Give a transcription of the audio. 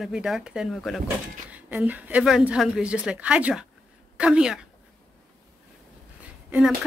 Be dark, then we're gonna go. And everyone's hungry. It's just like, Hydra, come here. And I'm